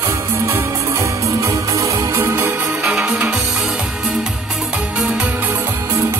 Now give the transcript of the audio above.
(no speech)